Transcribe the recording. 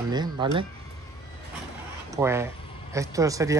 También, ¿vale? Pues esto sería.